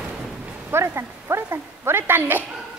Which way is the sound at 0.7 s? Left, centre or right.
Right.